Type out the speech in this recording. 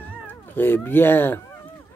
Très bien.